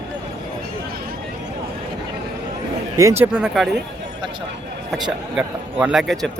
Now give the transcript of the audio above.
ఏం చెప్పినా కాడివి? లక్ష గట్ట 1 ల్యాక్గా చెప్తున్నారు.